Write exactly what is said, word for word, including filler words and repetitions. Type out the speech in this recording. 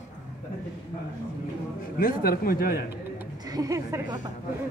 ناس ترى كما جاي يعني.